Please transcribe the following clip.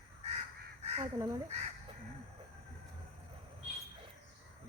ആയിക്കണോ?